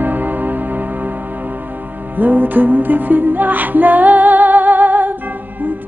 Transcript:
لو تمضي في الأحلام.